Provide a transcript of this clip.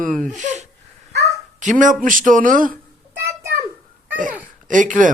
Kim yapmıştı onu? Ekrem.